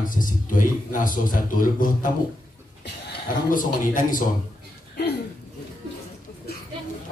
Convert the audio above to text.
Sian sintua i na so satolop dohot hamu. Adong do songon i, ndang ison.